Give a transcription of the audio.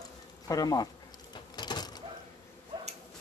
Fără marcă.